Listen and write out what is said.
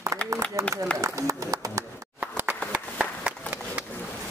Jai Janasena.